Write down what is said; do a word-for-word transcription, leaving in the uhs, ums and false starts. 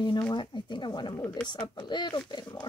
You know what? I think I want to move this up a little bit more.